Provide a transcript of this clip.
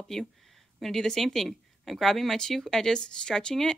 You. I'm going to do the same thing. I'm grabbing my two edges, stretching it.